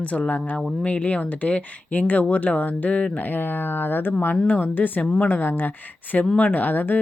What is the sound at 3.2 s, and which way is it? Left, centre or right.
Speech, left.